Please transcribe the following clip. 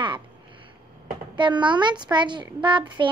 The moment SpongeBob